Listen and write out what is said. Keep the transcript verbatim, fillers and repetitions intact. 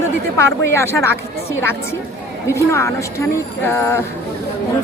দিতে পারবো এই আশা রাখছি রাখছি। বিভিন্ন আনুষ্ঠানিক।